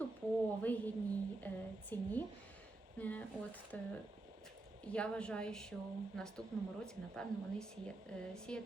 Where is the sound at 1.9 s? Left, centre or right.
Centre.